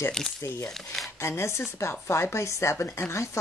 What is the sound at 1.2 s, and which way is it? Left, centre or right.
Speech, left.